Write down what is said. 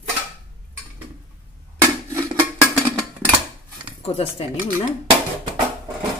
ಕುದಿಸ್ತೇನೆ ಇವನ್ನ.